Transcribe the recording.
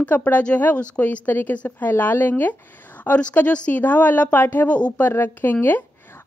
कपड़ा जो है उसको इस तरीके से फैला लेंगे और उसका जो सीधा वाला पार्ट है वो ऊपर रखेंगे।